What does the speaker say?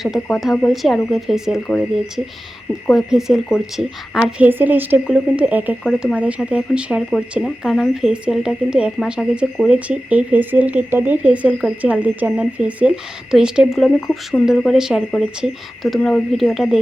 সাথে কথা বলছি আর ওকে ফেসিয়াল করে দিয়েছি, ফেসিয়াল করছি। আর ফেসিয়াল স্টেপগুলো কিন্তু এক এক করে তোমাদের সাথে এখন শেয়ার করছি না, কারণ আমি ফেসিয়ালটা কিন্তু এক মাস আগে যে করেছি, এই ফেসিয়াল কিটটা দিয়ে ফেসিয়াল করছি, হালদি চন্দন ফেসিয়াল। তো স্টেপগুলো আমি খুব সুন্দর করে শেয়ার করেছি, তো তোমরা ওই ভিডিওটা।